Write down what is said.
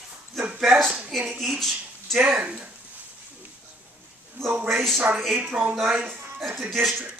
The best in each den will race on April 9th at the district.